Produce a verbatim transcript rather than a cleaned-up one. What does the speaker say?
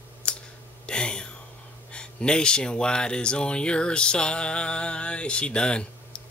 Damn. Nationwide is on your side. She done.